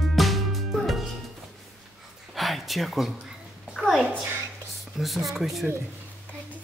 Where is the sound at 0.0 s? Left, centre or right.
Centre.